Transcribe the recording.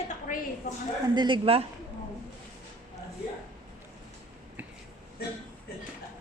Pandilig ba?